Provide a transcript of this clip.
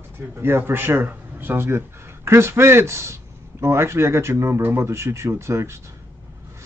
Yeah, for sure. Sounds good. Chris Fitz. Oh, actually, I got your number. I'm about to shoot you a text.